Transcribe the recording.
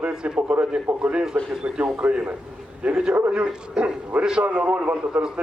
Традиції попередніх поколінь захисників України і відіграють вирішальну роль в антитерористичній.